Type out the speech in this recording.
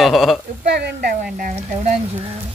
இப்ப கிண்ட வேண்டாம், உடைஞ்சு.